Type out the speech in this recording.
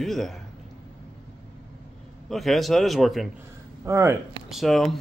Do that. Okay, so that is working. All right, so